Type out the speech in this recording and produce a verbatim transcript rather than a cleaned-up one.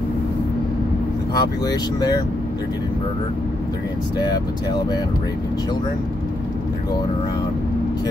The population there, they're getting murdered. They're getting stabbed. The Taliban are raping children. They're going around.